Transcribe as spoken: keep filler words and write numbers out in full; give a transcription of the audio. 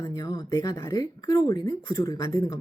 는요, 내가 나를 끌어올리는 구조를 만드는 겁니다.